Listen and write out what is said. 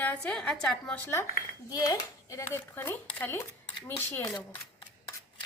আছে আর চাট মশলা দিয়ে এটাকে একটুখানি খালি মিশিয়ে নেব।